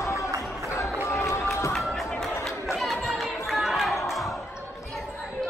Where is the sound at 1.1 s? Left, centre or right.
Left.